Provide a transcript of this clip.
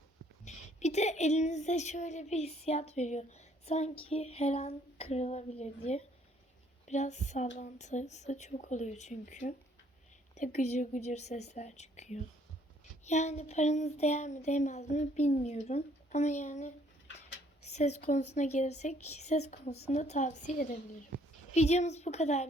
Bir de elinizde şöyle bir hissiyat veriyor. Sanki her an kırılabilir diye. Biraz sallantısı çok oluyor çünkü. De gıcır gıcır sesler çıkıyor. Yani paranız değer mi değmez mi bilmiyorum. Ama yani ses konusuna gelirsek ses konusunda tavsiye edebilirim. Videomuz bu kadar.